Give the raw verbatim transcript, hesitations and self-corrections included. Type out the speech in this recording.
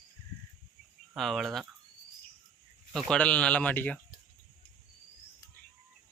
அவ்வளோதான். குடல்ல நல்லா மாட்டிக்கும்.